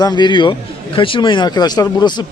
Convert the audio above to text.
Veriyor. Kaçırmayın arkadaşlar. Burası.